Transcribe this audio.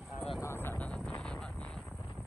હવે ઘણા સાટા.